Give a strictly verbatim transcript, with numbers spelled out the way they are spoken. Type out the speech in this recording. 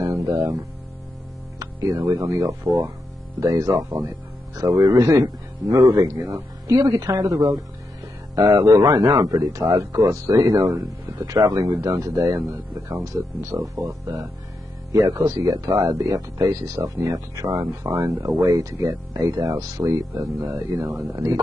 And, um, you know, we've only got four days off on it. So we're really moving, you know. Do you ever get tired of the road? Uh, well, right now I'm pretty tired, of course. You know, the traveling we've done today and the, the concert and so forth. Uh, yeah, of course you get tired, but you have to pace yourself and you have to try and find a way to get eight hours sleep and, uh, you know, and, and eat.